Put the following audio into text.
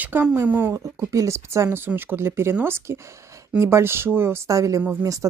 Мы ему купили специальную сумочку для переноски, небольшую, ставили ему вместо.